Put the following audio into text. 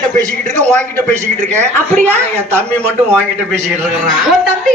பேசிக்கிட்டு இருக்கேன், வாங்கிட்ட பேசிக்கிட்டு இருக்கேன். அப்படியா? என் தம்பி மட்டும் வாங்கிட்டு பேசிக்கிட்டு இருக்கிறான். உன் தம்பி.